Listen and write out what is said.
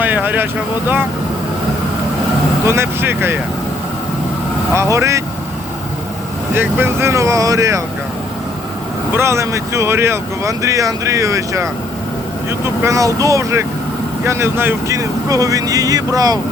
Гаряча вода, то не пшикає, а горить, як бензинова горілка. Брали ми цю горілку в Андрія Андрійовича, YouTube канал Довжик. Я не знаю, в кого він її брав.